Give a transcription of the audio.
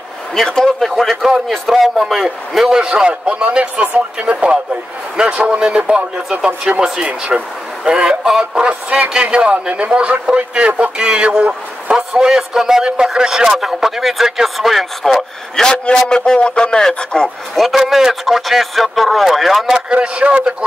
Ніхто з них у лікарні з травмами не лежать, бо на них сосульки не падають, ну, якщо вони не бавляться там чимось іншим. А прості кияни не можуть пройти по Києву, бо слизько навіть на Хрещатику. Подивіться, яке свинство. Я днями був у Донецьку. У Донецьку чистять дороги, а на Хрещатику.